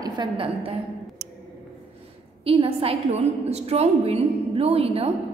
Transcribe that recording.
Effect डालता है। In a cyclone, strong wind blow in a